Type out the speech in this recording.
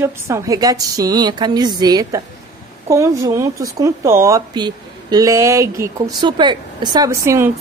Opção, regatinha, camiseta, conjuntos com top, leg, com super, sabe assim, um